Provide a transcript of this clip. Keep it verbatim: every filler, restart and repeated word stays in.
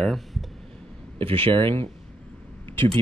If you're sharing, two people.